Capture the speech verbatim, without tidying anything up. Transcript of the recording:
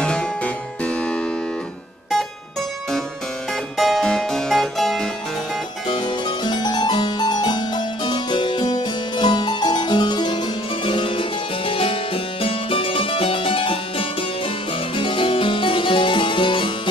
(no speech)